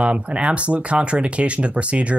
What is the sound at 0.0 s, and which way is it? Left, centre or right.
Speech, right.